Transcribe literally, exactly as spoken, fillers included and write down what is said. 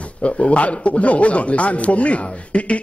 Uh, well, and, no, hold on. And for me, it, it,